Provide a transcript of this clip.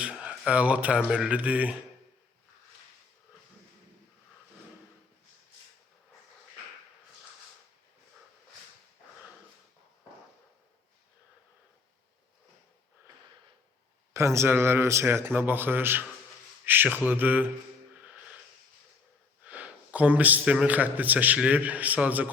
Əla təmirlidir. Pəncərələri öz həyətinə baxır. İşıqlıdır. Kombi sistemin xətti çəkilib. Sadəcə.